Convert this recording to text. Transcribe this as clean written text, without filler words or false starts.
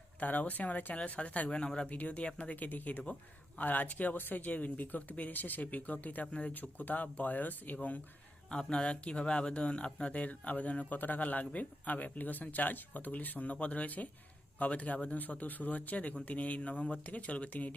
তারা অবশ্যই আমাদের চ্যানেলের সাথে থাকবেন, আমরা ভিডিও দিয়ে আপনাদেরকে দেখিয়ে দেবো। আর আজকে অবশ্যই যে বিজ্ঞপ্তি বেরিয়েছে, সেই বিজ্ঞপ্তিতে আপনাদের যোগ্যতা, বয়স এবং আপনারা কীভাবে আবেদন, আপনাদের আবেদনের কত টাকা লাগবে, অ্যাপ্লিকেশন চার্জ, কতগুলি শূন্যপদ রয়েছে, কবে থেকে আবেদন শুরু হচ্ছে, দেখুন 3 নভেম্বর থেকে চলবে 3।